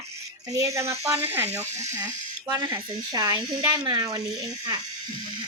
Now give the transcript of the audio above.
วันนี้เราจะมาป้อนอาหารนกนะคะ ป้อนอาหารซันชายเพิ่งได้มาวันนี้เองค่ะ